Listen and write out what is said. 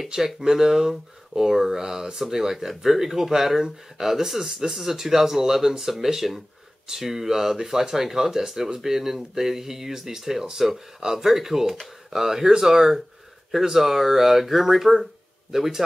Check minnow or something like that. Very cool pattern. This is a 2011 submission to the fly tying contest, and it was being in he used these tails. So very cool. Here's our Grim Reaper that we tied.